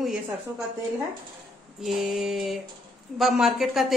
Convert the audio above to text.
ये सरसों का तेल है, ये मार्केट का तेल।